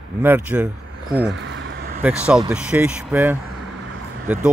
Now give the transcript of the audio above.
Merge cu pexal de 16, de